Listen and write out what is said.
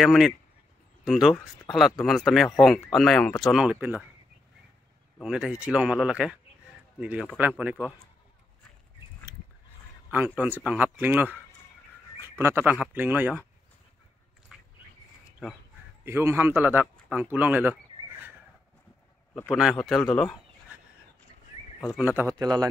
Amonit atum do, halatum aphan sitame hong an mayang pachon longle pinlo. Longle ta hithi long malo lake. Neli nangpaklang pon-ikpo. Angton si panghap klinglo. Punat ta panghap klinglo yo. Yo. Ihum ham ta ladak pangpu longlelo. Lapu nai hotel dolo. Lapu nai ta hotel aline.